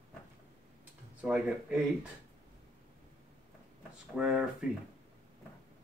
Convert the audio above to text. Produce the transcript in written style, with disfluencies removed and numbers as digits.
So I get 8 square feet.